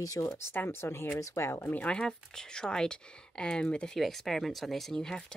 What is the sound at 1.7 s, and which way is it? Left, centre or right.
Speech, centre.